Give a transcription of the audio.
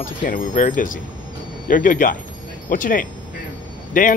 To Canada. We were very busy. You're a good guy. What's your name? Dan. Dan.